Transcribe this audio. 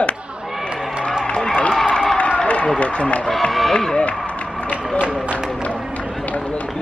We'll get some out of Oh yeah.